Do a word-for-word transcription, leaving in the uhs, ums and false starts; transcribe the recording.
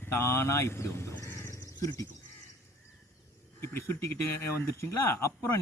தானாக இப்படி வந்துடும், சுருட்டிக்கும். இப்படி சுருட்டிக்கிட்டு வந்துருச்சுங்களா? அப்புறம்.